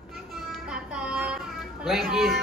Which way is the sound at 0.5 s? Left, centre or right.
Centre.